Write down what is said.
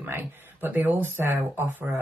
But they also offer